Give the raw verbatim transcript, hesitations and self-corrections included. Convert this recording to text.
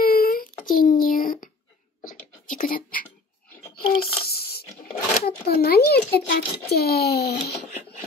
牛乳。逆だった。よし。あと何言ってたっけ？